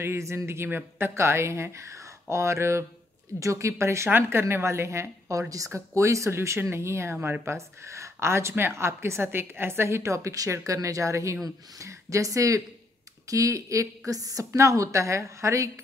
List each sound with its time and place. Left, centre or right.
0.0 s a woman's voice: right